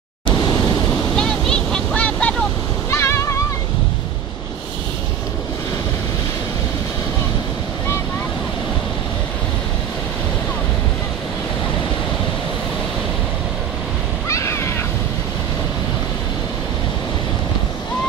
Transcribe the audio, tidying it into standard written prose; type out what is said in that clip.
แรงวิ่งแห่งความสนุก